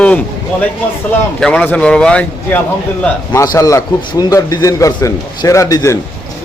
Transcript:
ওয়ালাইকুম আসসালাম। কেমন আছেন বড় ভাই? জি আলহামদুলিল্লাহ। মাশাআল্লাহ, খুব সুন্দর ডিজাইন করছেন, সেরা ডিজাইন।